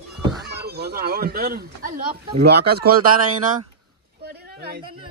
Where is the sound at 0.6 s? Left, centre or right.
Right.